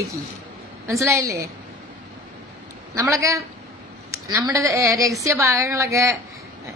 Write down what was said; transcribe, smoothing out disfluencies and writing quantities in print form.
മനസ്സിലായില്ലേ? നമ്മളൊക്കെ നമ്മുടെ രഹസ്യ ഭാഗങ്ങളൊക്കെ.